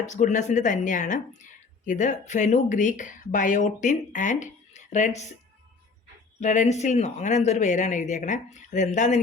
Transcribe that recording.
Alps ഗുഡ്നസിന്റെ തന്നെയാണ് ഇത്. Fenugreek biotin and റെഡൻസിൽ എന്നോ അങ്ങനെ എന്തോ ഒരു പേരാണ് എഴുതിയേക്കണേ. അതെന്താണെന്ന്.